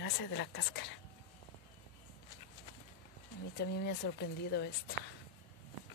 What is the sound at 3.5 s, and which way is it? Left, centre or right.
Speech, left.